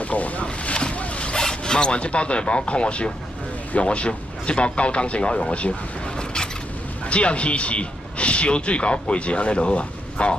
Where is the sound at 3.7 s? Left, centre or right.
Left.